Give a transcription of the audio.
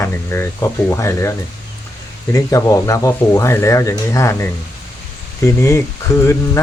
51เลยก็ปู่ให้แล้วนี่ ทีนี้จะบอกนะพ่อปู่ให้แล้วอย่างนี้51ทีนี้คืน